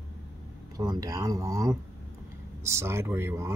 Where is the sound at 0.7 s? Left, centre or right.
Centre.